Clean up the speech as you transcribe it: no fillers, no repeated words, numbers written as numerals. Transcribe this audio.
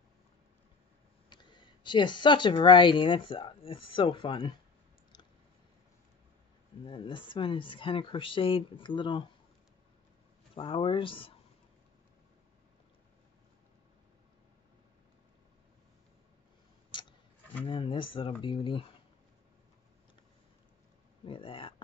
She has such a variety. That's so fun. And then this one is kind of crocheted with little flowers. And then this little beauty. Look at that.